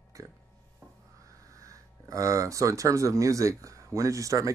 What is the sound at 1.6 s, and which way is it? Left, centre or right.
Speech, right.